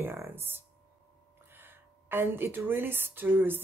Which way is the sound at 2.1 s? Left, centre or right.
Right.